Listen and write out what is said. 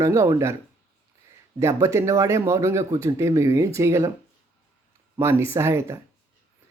ఉండారు. దెబ్బతిన్నవాడే మౌనంగా కూర్చుంటే మేమేం చేయగలం? మా నిస్సహాయత.